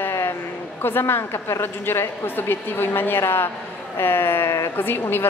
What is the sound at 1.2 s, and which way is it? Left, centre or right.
Speech, left.